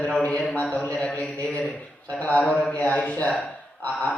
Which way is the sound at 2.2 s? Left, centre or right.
Left.